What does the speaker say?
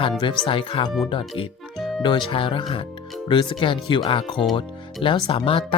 ผ่านเว็บไซต์ kahoot.it โดยใช้รหัส หรือสแกน QR Code แล้วสามารถตั้ง